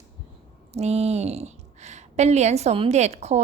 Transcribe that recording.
นี่ เป็นเหรียญสมเด็จโค